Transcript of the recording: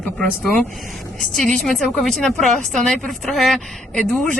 Po prostu. Ścięliśmy całkowicie na prosto, najpierw trochę dłużej.